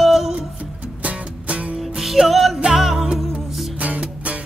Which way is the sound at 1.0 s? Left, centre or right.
Right.